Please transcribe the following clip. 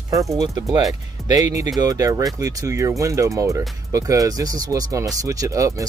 Purple with the black, they need to go directly to your window motor, because this is what's going to switch it up and